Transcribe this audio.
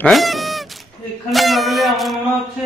হ্যাঁ, এখানে লাগালে আমার মনে হচ্ছে।